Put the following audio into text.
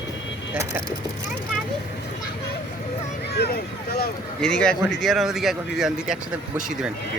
এদিকে একবার দিয়ে আর ওদিকে একবার দিয়ে, দুইটা একসাথে বসিয়ে দেবেন।